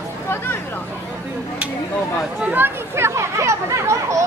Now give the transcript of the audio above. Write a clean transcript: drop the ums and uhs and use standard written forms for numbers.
找这鱼了。我说你切好切不是好。